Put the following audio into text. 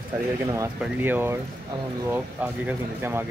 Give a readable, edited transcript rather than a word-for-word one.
सारी करके नमाज़ पढ़ ली है और अब हम लोग आगे का सीन देखते हैं, हम आगे।